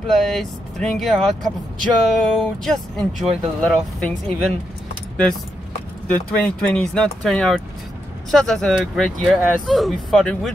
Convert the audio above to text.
Place, drinking a hot cup of joe, just enjoy the little things. Even the 2020 is not turning out such as a great year as we thought it would.